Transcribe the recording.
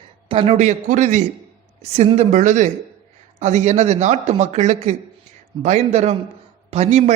தன்னுடைய குருதி சிந்தும் பொழுது அது எனது நாட்டு மக்களுக்கு பயன் தரும். பனிம.